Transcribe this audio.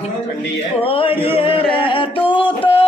ठंडी है। तू तो।